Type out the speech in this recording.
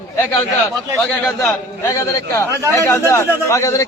1000, 1000, 1001, 1000, 1000।